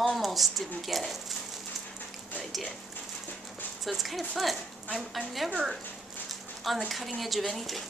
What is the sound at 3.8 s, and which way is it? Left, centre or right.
Speech, centre.